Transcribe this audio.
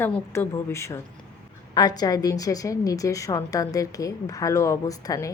মুক্ত ভবিষ্যৎ। আর চাই দিন শেষে নিজের সন্তানদেরকে ভালো অবস্থানে।